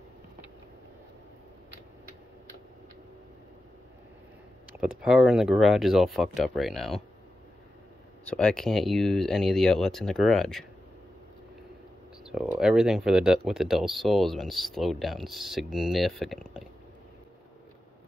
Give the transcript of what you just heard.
But the power in the garage is all fucked up right now, so I can't use any of the outlets in the garage. So everything with the Del Sol has been slowed down significantly.